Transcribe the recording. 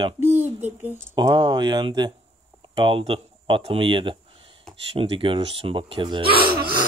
Bir. Oha, yendi. Aldı. Atımı yedi. Şimdi görürsün bakalım.